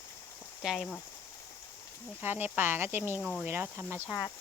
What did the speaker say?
ตกใจหมด นี่คะในป่าก็จะมีงูอยู่แล้วธรรมชาติ